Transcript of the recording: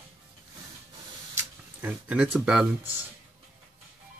And it's a balance.